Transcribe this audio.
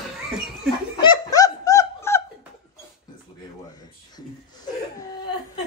الناس الغيوان هادشي.